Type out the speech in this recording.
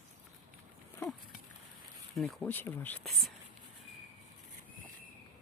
О, не хоче важитися.